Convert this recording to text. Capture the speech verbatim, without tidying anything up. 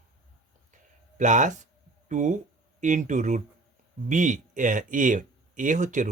plus two into root b a a হচ্ছে।